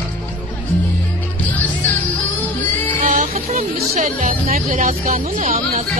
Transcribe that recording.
Խնդրում եմ նշել նաև ձեր ազգանունը, անուն։